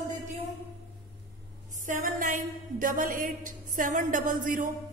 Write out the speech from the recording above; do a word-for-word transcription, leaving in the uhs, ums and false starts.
देती हूँ, seven nine double eight seven double zero.